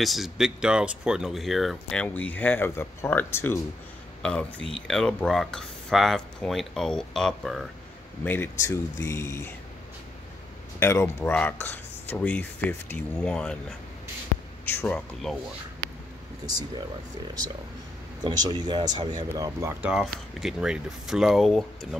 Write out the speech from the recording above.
This is Big Dogs Porting over here, and we have the part two of the Edelbrock 5.0 upper made it to the Edelbrock 351 truck lower. You can see that right there. So I'm going to show you guys how we have it all blocked off. We're getting ready to flow the